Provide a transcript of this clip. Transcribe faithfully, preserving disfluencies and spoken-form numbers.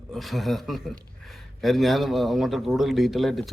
കാര്യം ഞാൻ അങ്ങോട്ട് കൂടുതൽ ഡീറ്റെയിൽ ആയിട്ട്.